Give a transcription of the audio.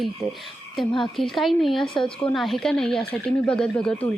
ते. तेव्हा अखिल, काही नाही, असंच कोण आहे का नाही यासाठी मी बघत बघत.